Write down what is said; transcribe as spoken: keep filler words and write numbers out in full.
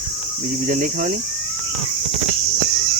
બીજી બીજા નહીં ખાવાની.